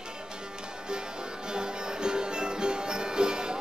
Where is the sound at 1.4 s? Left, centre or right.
Right.